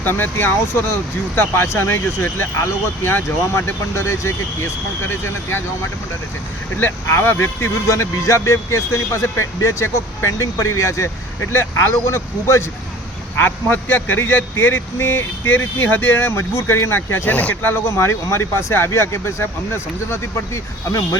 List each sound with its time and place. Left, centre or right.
0.0 s a man's voice: left
6.7 s a man's voice: left
17.9 s speech: left